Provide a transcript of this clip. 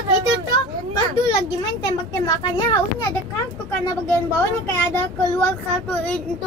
Itu tuh pas dulu lagi main tembak-tembakannya harusnya ada kartu karena bagian bawahnya kayak ada keluar kartu itu.